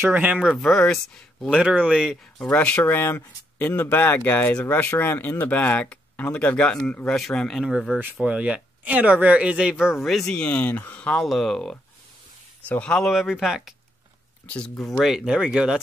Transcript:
Reshiram reverse. Literally, Reshiram in the back, guys. Reshiram in the back. I don't think I've gotten Reshiram in reverse foil yet. And our rare is a Virizion Holo. So holo every pack, which is great. There we go.